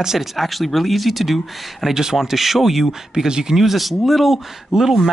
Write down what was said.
That's it. It's actually really easy to do, and I just wanted to show you because you can use this little